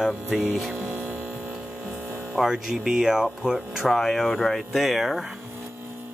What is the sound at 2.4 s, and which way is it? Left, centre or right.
Speech, centre.